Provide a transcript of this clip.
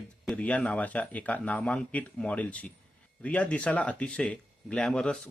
रिया नावाच्या एका नामांकित मॉडेलशी. रिया दिसायला अतिशय ग्लॅमरस.